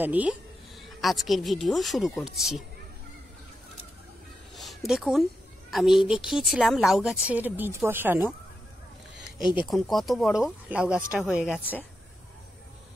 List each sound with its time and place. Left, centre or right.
0.0 s a woman's voice: centre
4.6 s a woman's voice: centre
9.4 s speech: centre
9.7 s a woman's voice: centre